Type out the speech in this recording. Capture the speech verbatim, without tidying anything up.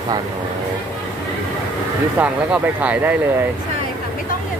พันอ๋อคือสั่งแล้วก็ไปขายได้เลย ใช่ค่ะ ไม่ต้องเรียน